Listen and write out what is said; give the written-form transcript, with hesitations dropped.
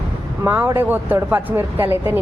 మావిడే కోస్తాడు పచ్చిమిరపకాయలు అయితే.